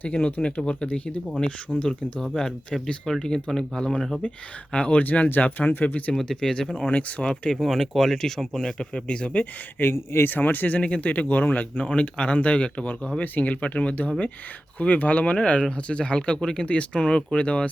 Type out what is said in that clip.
থেকে নতুন একটা বোরকা দেখিয়ে দেবো, অনেক সুন্দর কিন্তু হবে। আর ফেব্রিক্স কোয়ালিটি কিন্তু অনেক ভালো মানের হবে। অরিজিনাল জাফরান ফেব্রিক্সের মধ্যে পেয়ে যাবেন, অনেক সফট এবং অনেক কোয়ালিটি সম্পন্ন একটা ফেব্রিক্স হবে। এই এই সামার সিজনে কিন্তু এটা গরম লাগবে না, অনেক আরামদায়ক একটা বোরকা হবে, সিঙ্গেল পার্টের মধ্যে হবে, খুবই ভালো মানের। আর হচ্ছে যে হালকা করে কিন্তু স্টোন ওয়ার্ক করে দেওয়া।